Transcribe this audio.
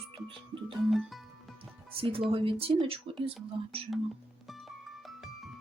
Тут додамо світлого відтіночку і згладжуємо.